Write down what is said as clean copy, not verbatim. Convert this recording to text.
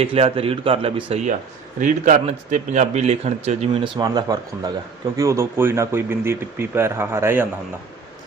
لکھ لیا تے ریڈ کر لیا وی صحیح آ۔ ریڈ کرن چ تے پنجابی لکھن چ زمین آسمان دا فرق ہوندا گا، کیونکہ اودوں کوئی نہ کوئی بندی، ٹپی، پیر، ہاہا رہ جاندا ہوندا۔